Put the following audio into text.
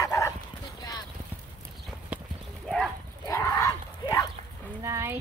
Good job. Nice.